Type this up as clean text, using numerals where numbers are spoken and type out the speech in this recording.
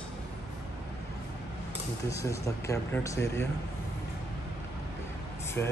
This is the cabinets area.